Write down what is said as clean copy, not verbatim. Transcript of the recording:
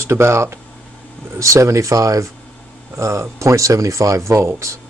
About 0.75 volts.